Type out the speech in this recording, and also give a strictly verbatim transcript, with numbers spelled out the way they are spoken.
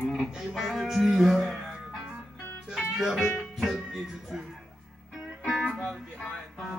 A minor G, you have it? Ted, you have it? Ted needs it too. It's probably behind.